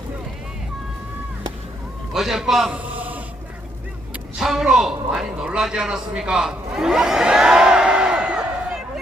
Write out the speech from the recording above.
어젯밤 참으로 많이 놀라지 않았습니까?